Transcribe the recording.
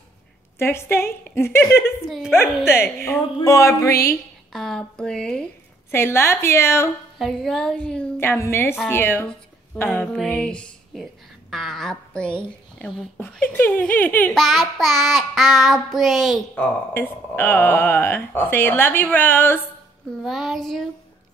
Thursday? His birthday. Aubrey. Aubrey. Say love you. I love you. I miss you. I Aubrey. miss you. Aubrey. Bye bye, Aubrey. Aw. Say love you, Rose. Love you.